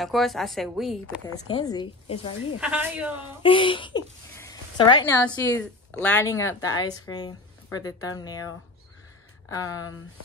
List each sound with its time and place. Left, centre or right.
0.0 s a woman's voice: centre
1.2 s speech: centre
2.6 s a woman's voice: centre
3.4 s a sound: centre
5.2 s a woman's voice: centre
6.8 s speech: left
7.1 s speech: centre
9.5 s speech: centre